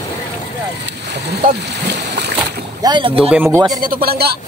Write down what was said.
Buntag. Dugay mo guwas. Nga to palangga.